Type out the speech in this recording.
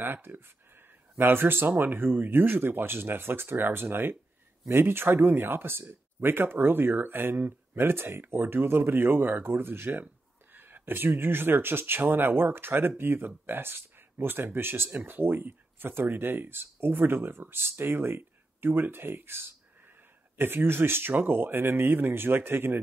Active. Now, if you're someone who usually watches Netflix 3 hours a night, maybe try doing the opposite. Wake up earlier and meditate or do a little bit of yoga or go to the gym. If you usually are just chilling at work, try to be the best, most ambitious employee for 30 days. Overdeliver, stay late, do what it takes. If you usually struggle and in the evenings you like taking a